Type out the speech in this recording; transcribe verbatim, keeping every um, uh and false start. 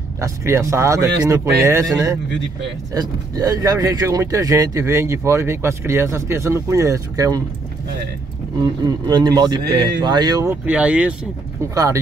As criançadas que não conhece, né? Não viu de perto. É, já chegou muita gente, vem de fora e vem com as crianças, as crianças não conhecem, que é um, é. um, um animal de perto. Aí eu vou criar esse com carinho.